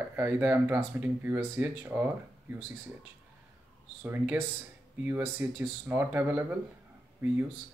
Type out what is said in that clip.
Either I am transmitting PUSCH or PUCCH. So in case PUSCH is not available, we use